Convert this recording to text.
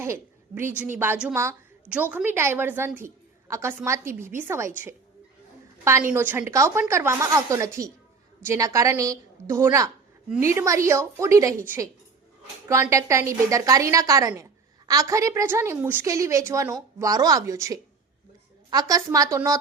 રહેલ બ્રિજની બાજુમાં જોખમી ડાયવર્ઝનથી અકસ્માતની ભીભી સવાય છે. પાણીનો છંટકાવ પણ કરવામાં આવતો નથી, જેના કારણે ધોના નીડમરીઓ ઉડી રહી છે. કોન્ટ્રાક્ટરની બેદરકારીના કારણે આખરે પ્રજાને મુશ્કેલી વેચવાનો વારો આવ્યો છે. અકસ્માતો ન.